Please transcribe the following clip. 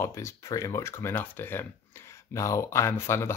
is pretty much coming after him. Now, I am a fan of the